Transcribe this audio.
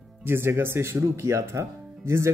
जिस जगह से शुरू किया था, जिस जगह।